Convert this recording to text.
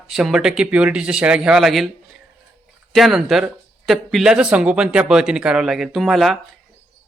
100% प्युरिटीच्या शेळ्या घ्याव्या लागेल. त्यानंतर त्या पिल्लाचं संगोपन त्या पद्धतीने करावं लागेल तुम्हाला.